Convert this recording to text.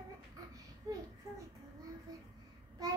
You make me feel like 11. But